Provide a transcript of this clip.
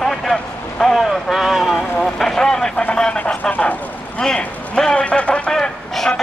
До державних комунальних установ. Ні, мова йде про те, що